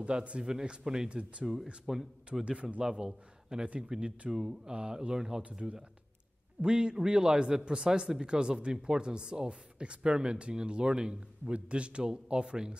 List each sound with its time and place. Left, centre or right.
0.0 s speech: right
0.5 s speech: centre
1.4 s speech: centre
2.4 s speech: right
2.8 s a man's voice: centre
3.6 s speech: right
4.3 s speech: centre
5.4 s speech: right